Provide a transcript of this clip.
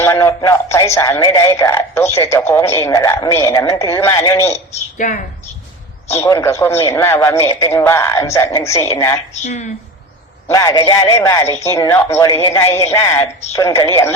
มนุษย์เนาะ ไผสร้างแนวใดก็ตกใส่เจ้าของเองนั่นล่ะ แม่น่ะมันถือมาแนวนี้ จ้า บางคนก็คอมเมนต์มาว่าแม่เป็นบ้าจั่งซั้นจั่งซี้นะ บ้าก็อย่าได้ บ้าได้กินเนาะ บ่ได้เฮ็ดไร่เฮ็ดนา เพิ่นก็เลี้ยงเ